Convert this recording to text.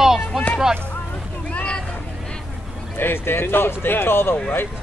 Balls, one strike. Hey, stay tall though, right?